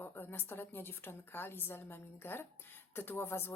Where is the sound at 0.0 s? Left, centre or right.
Left.